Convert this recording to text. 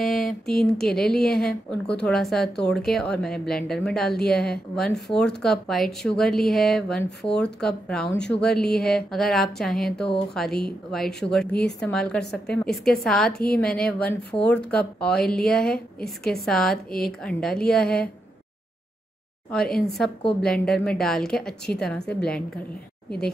3 केले लिए हैं, उनको थोड़ा सा तोड़ के और मैंने ब्लेंडर में डाल दिया है। 1/4 cup white sugar ली है, 1/4 cup brown sugar ली है। अगर आप चाहें तो खाली वाइट शुगर भी इस्तेमाल कर सकते हैं। इसके साथ ही मैंने 1/4 कप ऑयल लिया है, इसके साथ एक अंडा लिया है और इन सब को ब्लेंडर में डाल के अच्छी तरह से ब्लेंड कर लें। ये देखिए।